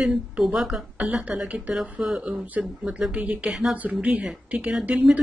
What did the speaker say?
तौबा का अल्लाह ताला की तरफ से मतलब कि ये कहना ज़रूरी है, ठीक है ना। दिल में तो।